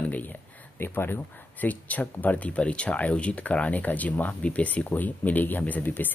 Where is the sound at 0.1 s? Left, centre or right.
Left.